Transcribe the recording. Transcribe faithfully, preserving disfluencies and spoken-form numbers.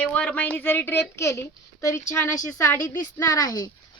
वरमाईनी जरी ड्रेप केली तरी छान अशी साडी दिसणार आहे.